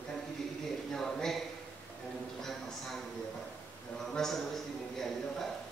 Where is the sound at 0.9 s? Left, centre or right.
Centre.